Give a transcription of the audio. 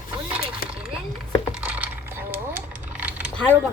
오늘의 주제는 바로.